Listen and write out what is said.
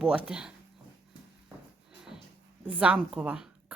Роботи. Замкова.